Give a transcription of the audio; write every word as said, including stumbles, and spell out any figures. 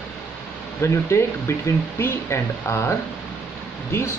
When you take between P and R, these